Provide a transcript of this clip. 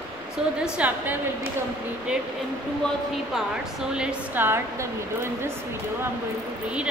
So this chapter will be completed in 2 or 3 parts. So let's start the video. In this video, I am going to read.